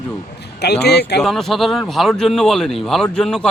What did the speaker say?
কালকে জনসাধারণের ভালোর জন্য বলেনি, ভালোর জন্য।